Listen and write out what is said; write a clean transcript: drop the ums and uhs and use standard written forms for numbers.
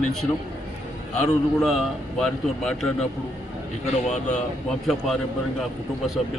ఆ రోజు కూడా వారితో మాట్లాడినప్పుడు ఇక్కడ వాళ్ళ వంశపారంపర్యంగా కుటుంబ సభ్యులు.